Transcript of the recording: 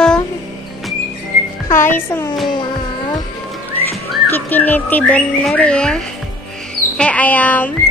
Hai semua. Kitty Neti bener ya. Hai ayam.